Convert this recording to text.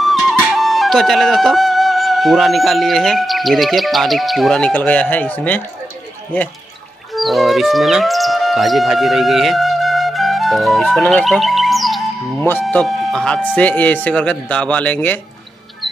तो चले दोस्तों पूरा निकाल लिए हैं। ये देखिए पानी पूरा निकल गया है इसमें ये, और इसमें ना भाजी भाजी रह गई है। तो इसको ना दोस्तों मस्त हाथ से ऐसे करके दबा लेंगे।